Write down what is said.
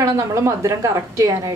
നമ്മൾ മധുരം കറക്റ്റ് ചെയ്യാനായിട്ട്.